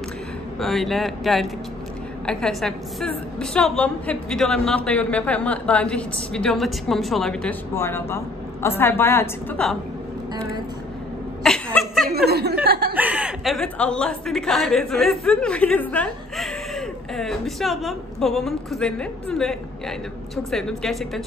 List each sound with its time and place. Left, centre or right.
0.6 s a woman's voice: centre
11.4 s speech: centre
12.1 s speech: right
12.9 s a woman's voice: centre